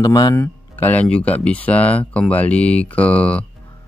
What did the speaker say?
Teman-teman, kalian juga bisa kembali ke